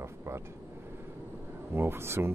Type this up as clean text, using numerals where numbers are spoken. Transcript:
But we'll soon